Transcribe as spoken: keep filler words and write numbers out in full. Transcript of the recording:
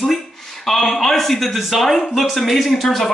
Um, honestly, the design looks amazing in terms of